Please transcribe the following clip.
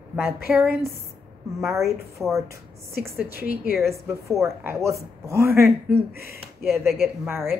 My parents married for 63 years before I was born. Yeah, they get married.